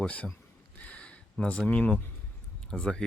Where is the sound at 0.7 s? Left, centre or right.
Centre.